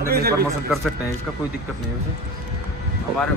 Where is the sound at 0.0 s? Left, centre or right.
Right.